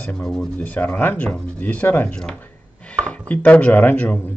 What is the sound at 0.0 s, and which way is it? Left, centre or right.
Speech, centre.